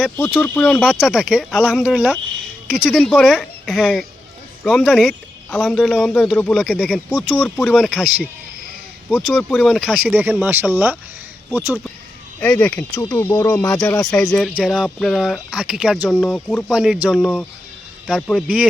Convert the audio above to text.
প্রচুর পরিমাণ বাচ্চা থাকে আলহামদুলিল্লাহ। কিছুদিন পরে হ্যাঁ রমজান ঈদ, আলহামদুলিল্লাহ রমজান ঈদের উপলক্ষে দেখেন প্রচুর পরিমাণ খাসি, প্রচুর পরিমাণ খাসি দেখেন মাশাল্লাহ প্রচুর। এই দেখেন ছোটো বড় মাঝারা সাইজের, যারা আপনারা আকিকার জন্য, কুরবানির জন্য, তারপরে বিয়ে।